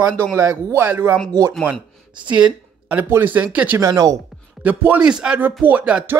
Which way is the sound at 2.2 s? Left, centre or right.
Centre.